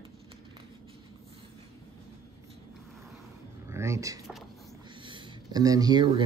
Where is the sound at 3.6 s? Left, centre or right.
Centre.